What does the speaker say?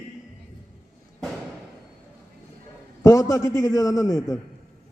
Pota kiti ke jana ne te.